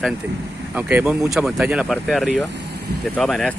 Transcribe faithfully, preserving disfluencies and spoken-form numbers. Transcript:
Aunque vemos mucha montaña en la parte de arriba, de todas maneras.